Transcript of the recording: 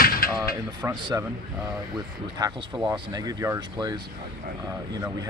in the front seven with tackles for loss, negative yardage plays. You know, we